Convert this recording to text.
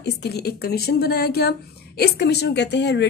इसके लिए एक कमीशन बनाया गया। इस कमीशन को कहते हैं।